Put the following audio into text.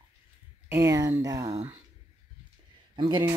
And I'm getting